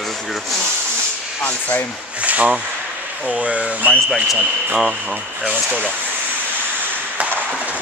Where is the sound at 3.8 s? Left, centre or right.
Right.